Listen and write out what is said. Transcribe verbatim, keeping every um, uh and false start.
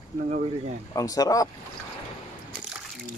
Nangawil yan. Ang sarap.